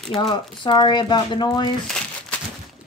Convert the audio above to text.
Y'all, sorry about the noise.